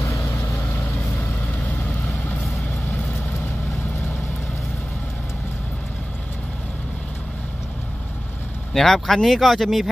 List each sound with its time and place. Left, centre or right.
0.0 s vehicle: left
8.7 s speech: centre